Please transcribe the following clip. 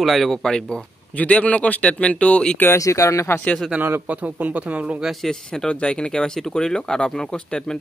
ওলাই ল'ব পাৰিব। যদি আপোনালোকৰ ষ্টেটমেণ্টটো eKYCৰ কাৰণে ফাঁচি আছে, তেনেহ'লে পোনপ্ৰথমে আপোনালোকে CSC চেণ্টাৰত যাই কিনে KYCটো কৰি লওক আৰু আপোনালোকৰ ষ্টেটমেণ্ট।